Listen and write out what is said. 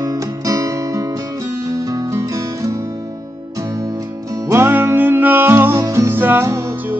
Winding up inside your